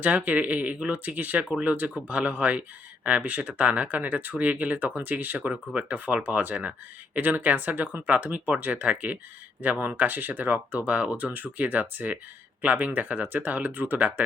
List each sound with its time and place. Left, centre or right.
0.0 s speech: right